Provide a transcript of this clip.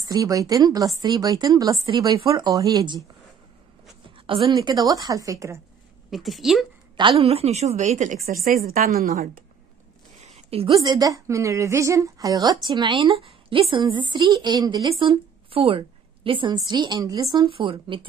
3 by 10 plus 3 by 10 plus 3 by 4. هي دي. أظن كده واضحة الفكرة، متفقين؟ تعالوا نروح نشوف بقية ال exercise بتاعنا النهارده. الجزء ده من ال revision هيغطي معانا lessons 3 and lesson 4، lesson 3 and lesson 4.